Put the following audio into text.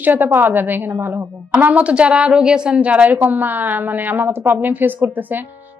নিশ্চয়তা পাওয়া যাবে এখানে ভালো হবো। আমার মতো যারা রোগী আছেন, যারা এরকম মানে আমার মতো প্রবলেম ফেস করতেছে,